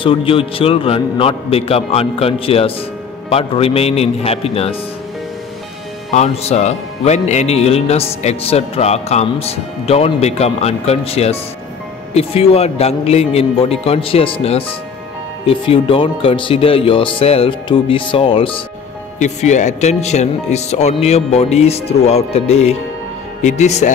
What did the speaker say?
Should your children not become unconscious but remain in happiness? Answer. When any illness etc. comes, don't become unconscious. If you are dangling in body consciousness, if you don't consider yourself to be souls, if your attention is on your bodies throughout the day, it is